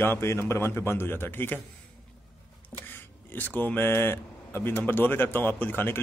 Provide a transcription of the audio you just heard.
यहाँ पे नंबर 1 पे बंद हो जाता है, ठीक है। इसको मैं अभी नंबर 2 पे करता हूँ आपको दिखाने के लिए।